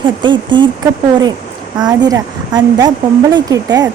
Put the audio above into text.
தீர்க்க போறேன். ஆதிரா, அந்த பொம்பளை கிட்ட.